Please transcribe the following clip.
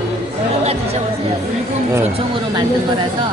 뭔가 드셔보세요. 울금 조청으로 만든 거라서.